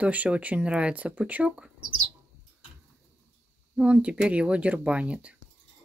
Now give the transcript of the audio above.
Тоше очень нравится пучок. И он теперь его дербанит.